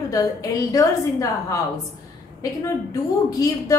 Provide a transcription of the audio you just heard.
To the elders in the house, like, do give the